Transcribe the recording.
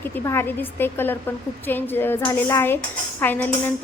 किती भारी दिसते, कलर पण खूप चेंज झालेला आहे. फायनली नंतर.